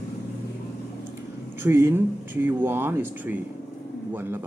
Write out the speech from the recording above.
3 in 3 1 is 3, 1 la.